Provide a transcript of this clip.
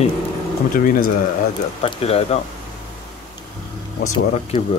قمت بنزع هذا ال tactile هذا وسأركب.